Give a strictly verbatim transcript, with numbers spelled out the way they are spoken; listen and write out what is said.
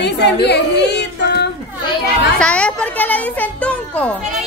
Dicen viejito. ¿Sabes por qué le dicen Tunco?